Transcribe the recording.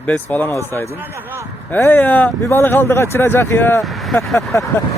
Bez falan alsaydın. Hey ya, bir balık aldı kaçıracak ya.